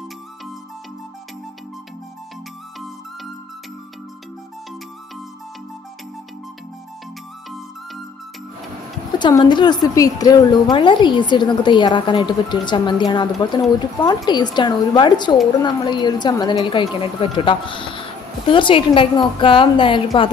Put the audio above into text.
അപ്പോൾ ചമ്മന്തിയുടെ റെസിപ്പി ഇത്രയേ ഉള്ളൂ. വളരെ ഈസി ആയിട്ട് നമുക്ക് തയ്യാറാക്കാനായിട്ട് പറ്റിയൊരു ചമ്മന്തിയാണ്. അതുപോലെ തന്നെ ഒരുപാട് ടേസ്റ്റാണ്. ഒരുപാട് ചോറ് നമ്മൾ ഈ ഒരു ചമ്മന്തിയിൽ കഴിക്കാനായിട്ട് പറ്റും കേട്ടോ. തീർച്ചയായിട്ടും ഉണ്ടാക്കി നോക്കാം. ഞാനൊരു പാത്രം.